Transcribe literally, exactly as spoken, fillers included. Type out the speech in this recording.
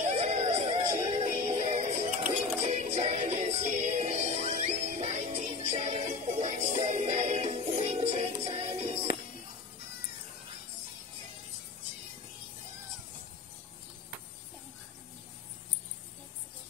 Cheerios, winter time is here. Mighty Chatter, what's the matter? Winter time is